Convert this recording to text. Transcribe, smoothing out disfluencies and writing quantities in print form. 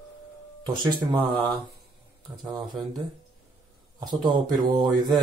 Το σύστημα, κάτσε να φαίνεται, αυτό το πυργοειδές.